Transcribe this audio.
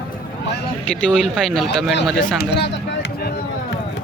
किती होईल फायनल, कमेंटमध्ये सांगा.